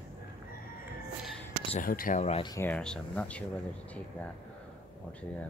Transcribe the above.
There's a hotel right here, so I'm not sure whether to take that or to